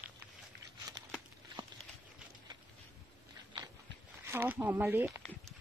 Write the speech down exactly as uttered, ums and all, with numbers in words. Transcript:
ข้าวหอมมะลิ